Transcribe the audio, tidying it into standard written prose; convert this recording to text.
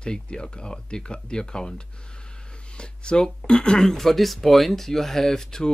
Take the account. So for this point you have to